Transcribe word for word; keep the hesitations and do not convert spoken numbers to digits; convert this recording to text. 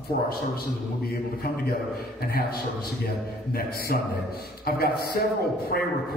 for our services, and we'll be able to come together and have service again next Sunday. I've got several prayer requests.